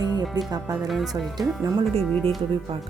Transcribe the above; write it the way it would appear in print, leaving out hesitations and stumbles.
எப்படி காப்பாற்றுறதுன்னு சொல்லிட்டு நம்மளுடைய வீடியோக்கு போய் பார்க்கலாம்.